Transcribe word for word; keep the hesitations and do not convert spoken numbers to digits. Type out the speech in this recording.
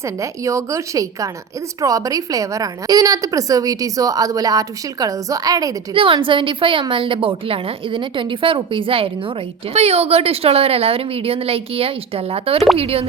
Yoghurt shake ആണ്. ഇത് strawberry flavour ആണ്. ഇതിനകത്ത് പ്രിസർവേറ്റീവ്സോ അതുപോലെ ആർട്ടിഫിഷ്യൽ കളേഴ്സോ ആഡ് ചെയ്തിട്ടില്ല. ഇത് one seventy five M എല്ലിന്റെ ബോട്ടിലാണ്. ഇതിന് twenty five rupees ആയിരുന്നു റേറ്റ്. അപ്പോൾ യോഗേർട്ട് ഇഷ്ടമുള്ളവരെല്ലാവരും വീഡിയോ ഒന്ന് ലൈക്ക് ചെയ്യുക, ഇഷ്ടമല്ലാത്തവരും വീഡിയോ ഒന്ന്.